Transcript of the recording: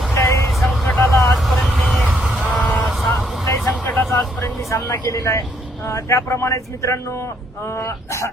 कुठल्याही संकटाला आजपर्यंत मी कुठल्याही संकटाचा आजपर्यंत मी सामना केलेला आहे. त्याप्रमाणेच मित्रांनो.